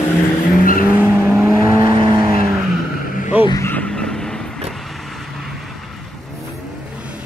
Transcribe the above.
Oh.